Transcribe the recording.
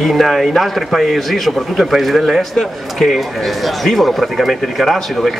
In altri paesi, soprattutto in paesi dell'est, che vivono praticamente di carassi, dove il